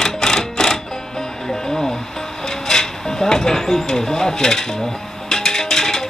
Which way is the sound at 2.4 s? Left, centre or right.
Centre.